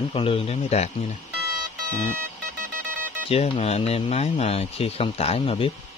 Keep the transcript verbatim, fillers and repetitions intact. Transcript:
Con lươn đó mới đạt như nè. Đó. Chứ mà anh em máy mà khi không tải mà biết.